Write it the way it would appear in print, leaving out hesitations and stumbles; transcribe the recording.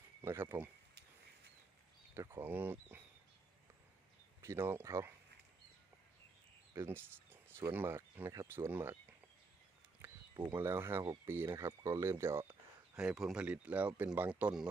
นะครับผม เจ้าของ พี่น้องเขา เป็น สวนหมากนะครับ สวนหมาก ปลูกมาแล้ว5-6 ปีนะครับ ก็เริ่มจะ ให้ผลผลิตแล้วเป็นบางต้น